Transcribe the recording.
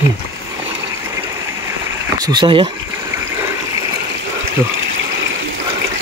Susah ya. Tuh.